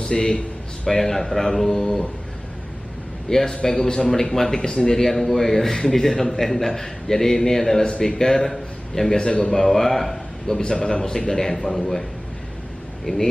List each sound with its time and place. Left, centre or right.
0.0 s a man's voice: left
0.8 s a man's voice: centre
3.3 s a man's voice: centre
4.6 s a man's voice: left
4.9 s a man's voice: centre
10.5 s a man's voice: left
11.5 s a man's voice: centre
13.0 s speech: centre